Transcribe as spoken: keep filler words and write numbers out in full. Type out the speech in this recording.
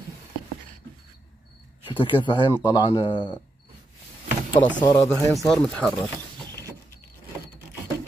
شفت كيف الحين طلعنا؟ خلاص صار هذا الحين صار متحرر.